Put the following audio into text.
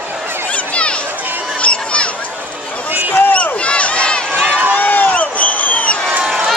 Let's go!